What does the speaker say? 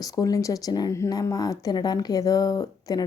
School నుంచి వచ్చిన వెంటనే మా తినడానికి ఏదో.